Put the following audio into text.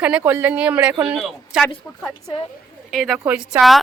এখানে কল্যাণী আমরা এখন চা বিস্কুট খাচ্ছে। এই দেখো, এই যে চা।